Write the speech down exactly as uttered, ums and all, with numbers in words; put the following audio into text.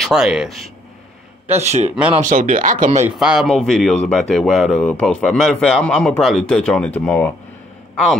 Trash. That shit, man, I'm so dead. I could make five more videos about that Wilder post fight. Matter of fact, I'm, I'm gonna probably touch on it tomorrow. I'm